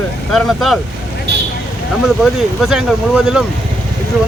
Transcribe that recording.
காரணத்தால் நமது பகுதி விவசாயங்கள் முழுவதிலும் இன்று.